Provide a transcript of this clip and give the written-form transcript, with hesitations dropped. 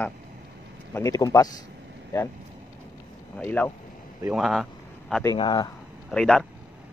Magnetic compass. Yan. Mga ilaw. Ito yung ating radar.